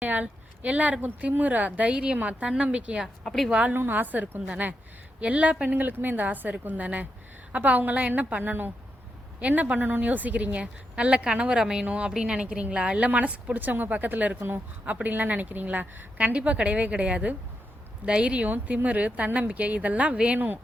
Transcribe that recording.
எல்லாருக்கும் திமிரா, தைரியமாக, தன்னம்பிக்கையாக அப்படி வாழணும்னு ஆசை இருக்கும் தானே? எல்லா பெண்களுக்குமே இந்த ஆசை இருக்கும் தானே? அப்போ அவங்கெல்லாம் என்ன பண்ணணும், என்ன பண்ணணும்னு யோசிக்கிறீங்க? நல்ல கணவர் அமையணும் அப்படின்னு நினைக்கிறீங்களா? இல்லை மனசுக்கு பிடிச்சவங்க பக்கத்தில் இருக்கணும் அப்படின்லாம் நினைக்கிறீங்களா? கண்டிப்பாக கிடையவே கிடையாது. தைரியம், திமிரு, தன்னம்பிக்கை இதெல்லாம் வேணும்.